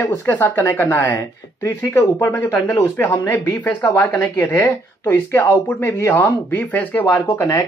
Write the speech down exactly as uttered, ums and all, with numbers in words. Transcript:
उसके साथ कनेक्ट करना है। थ्री थ्री के ऊपर में जो टर्मिनल है उस पर हमने बी फेज का वायर कनेक्ट किए थे, तो इसके आउटपुट में भी हम बी फेज के वायर को कनेक्ट।